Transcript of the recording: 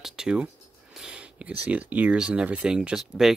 2. You can see his ears and everything. Just